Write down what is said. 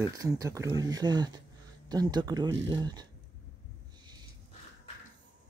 Tanta crueldad, tanta crueldad.